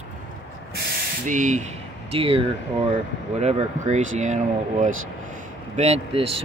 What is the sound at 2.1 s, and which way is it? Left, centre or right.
Speech, right.